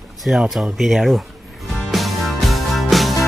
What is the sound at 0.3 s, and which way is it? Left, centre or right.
Speech, right.